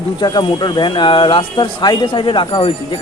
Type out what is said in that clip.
দু চাকা motor van রাস্তার সাইডে সাইডে রাখা হয়েছে।